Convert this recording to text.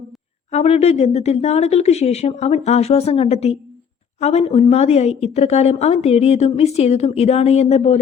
അവളുടെ ഗന്ധത്തിൽ നാളുകൾക്ക് ശേഷം അവൻ ആശ്വാസം കണ്ടെത്തി. അവൻ ഉന്മാദിയായി. ഇത്രകാലം അവൻ തേടിയതും മിസ് ചെയ്തതും ഇതാണ് എന്ന പോലെ.